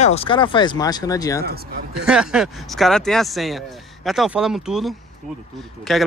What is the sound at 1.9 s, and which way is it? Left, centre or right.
Speech, centre.